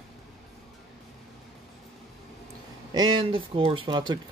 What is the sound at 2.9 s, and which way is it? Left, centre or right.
Speech, centre.